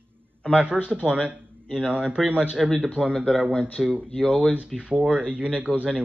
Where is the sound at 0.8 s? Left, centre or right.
Right.